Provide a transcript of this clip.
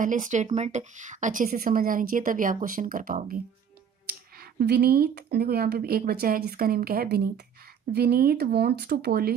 पहले स्टेटमेंट अच्छे से समझ आनी चाहिए, तभी आप क्वेश्चन कर पाओगे। विनीत, देखो यहाँ पे एक बच्चा है जिसका नेम क्या है, Vineet. Vineet wants to polish।